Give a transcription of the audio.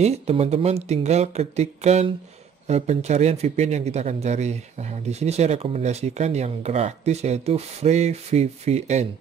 Teman-teman tinggal ketikkan pencarian VPN yang kita akan cari. Nah, di sini saya rekomendasikan yang gratis yaitu Free VPN.